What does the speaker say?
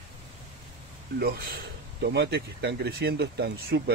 Los tomates que están creciendo están súper